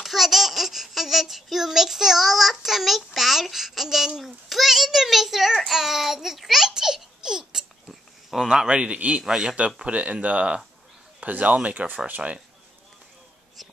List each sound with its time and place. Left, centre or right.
0.0 s speech: centre
4.2 s a sound: centre
5.7 s a child's voice: centre
6.7 s baby laughter: centre
8.3 s speech: centre
8.6 s a man's voice: right
11.2 s speech: right